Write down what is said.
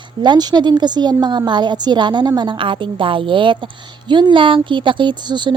Lunch na din kasi yan, mga mare, at sira na naman ang ating diet. Yun lang, kita-kits sa susunod.